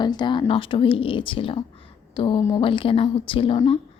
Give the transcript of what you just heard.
মোবাইলটা নষ্ট হয়ে গিয়েছিল, তো মোবাইল কেনা হচ্ছিল না।